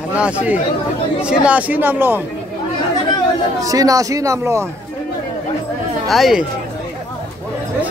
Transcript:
Nasi. Si nasi namlo. Si nasi namlo. Ai.